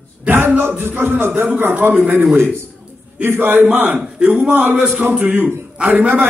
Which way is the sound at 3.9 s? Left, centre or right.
Right.